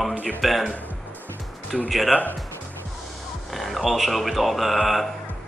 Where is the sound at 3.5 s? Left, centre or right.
Centre.